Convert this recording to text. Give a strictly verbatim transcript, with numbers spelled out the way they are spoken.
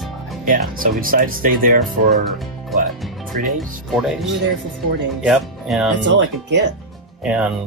Yeah, so we decided to stay there for, what, three days? Four days? We were there for four days. Yep. And that's all I could get. And